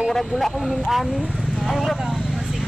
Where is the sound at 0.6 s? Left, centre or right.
Centre.